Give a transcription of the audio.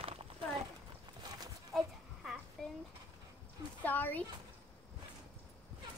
But it happened. I'm sorry.